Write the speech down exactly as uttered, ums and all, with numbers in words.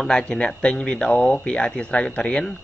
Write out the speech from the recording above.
ដែលជាអ្នកទិញវីដេអូពី I T ស្រ័យឧត្តរាន។